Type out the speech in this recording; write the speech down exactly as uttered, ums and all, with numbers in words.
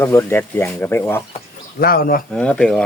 กับรถแดดเตียงก็ไปออก เล่าเนาะ เออไปออก